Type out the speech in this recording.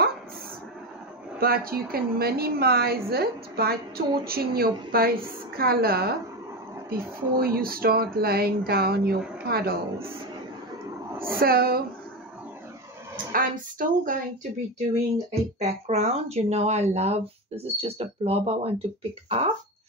But you can minimize it by torching your base color before you start laying down your puddles. So I'm still going to be doing a background. You know, I love, this is just a blob I want to pick up.